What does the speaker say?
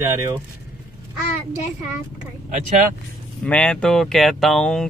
जा रहे हो? जैसा आपका। अच्छा, मैं तो कहता हूँ।